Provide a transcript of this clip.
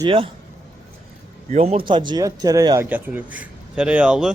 Yumurtacıya tereyağı getirdik. Tereyağlı.